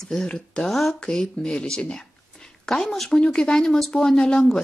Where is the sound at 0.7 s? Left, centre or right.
Centre.